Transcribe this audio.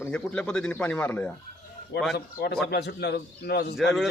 पण हे कुठल्या पद्धतीने पाणी मारलं या? वॉटर सप्लाय सुटणार नळाचं. ज्यावेळेस.